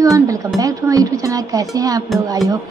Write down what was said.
Everyone, welcome back to my YouTube channel. कैसे हैं आप लोग? I hope.